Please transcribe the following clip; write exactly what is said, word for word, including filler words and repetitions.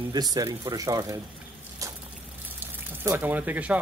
This setting for the shower head. I feel like I wanna take a shower.